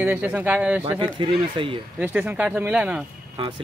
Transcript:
Registration card, बाकी 3 में सही है। रजिस्ट्रेशन कार्ड से मिला है ना? हाँ।